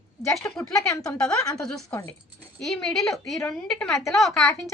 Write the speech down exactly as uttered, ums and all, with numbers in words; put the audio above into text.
Just కుట్లకి ఎంత ఉంటుందో అంత చూసుకోండి. ఈ మిడిల్ ఈ రెండింటి మధ్యలో ఒక హాఫ్ ఇంచ్.